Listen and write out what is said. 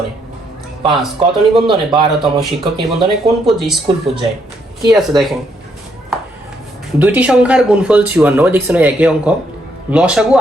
5 কত নিবন্ধনে? 12তম শিক্ষক নিবন্ধনে। কোন পর্যায়ে? স্কুল পর্যায়ে। কি আছে দেখেন, দুইটি সংখ্যার গুণফল 54, দেখছেন ওই একই অঙ্ক, লসাগু।